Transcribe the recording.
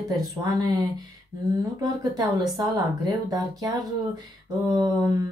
Persoane nu doar că te-au lăsat la greu, dar chiar